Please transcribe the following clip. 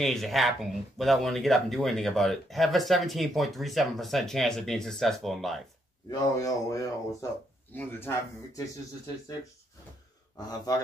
Change to happen without wanting to get up and do anything about it, have a 17.37% chance of being successful in life. Yo, yo, yo, what's up? What's the time for fictitious statistics? Fuck.